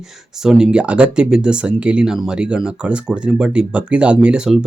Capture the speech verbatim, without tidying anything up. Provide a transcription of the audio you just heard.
So ನಿಮಗೆ ಅಗತ್ಯ ಬಿದ್ದ ಸಂಖ್ಯೆಯಲ್ಲಿ ನಾನು ಮರಿಗಳನ್ನ ಕಳಿಸ್ಕೊಡ್ತೀನಿ. ಬಟ್ ಈ ಬಕ್ರೀದ್ ಆದಮೇಲೆ ಸ್ವಲ್ಪ.